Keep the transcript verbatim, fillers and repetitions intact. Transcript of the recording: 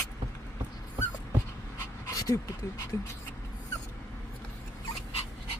부들부들부들.